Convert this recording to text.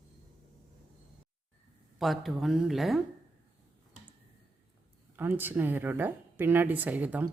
Part 1ல் ஆஞ்சநேயரோட பின்னாடி side தான்.